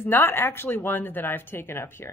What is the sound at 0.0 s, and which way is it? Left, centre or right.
Speech, left.